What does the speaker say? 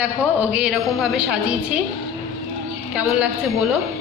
দেখো ওকে এরকমভাবে সাজিয়েছি, কেমন লাগছে বলো।